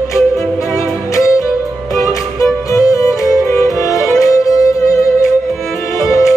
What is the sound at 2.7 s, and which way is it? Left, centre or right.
Music, left.